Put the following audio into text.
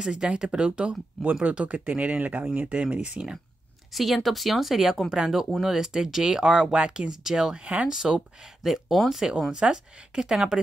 Necesitan este producto, buen producto que tener en el gabinete de medicina. Siguiente opción sería comprando uno de este J.R. Watkins Gel Hand Soap de 11 onzas que están a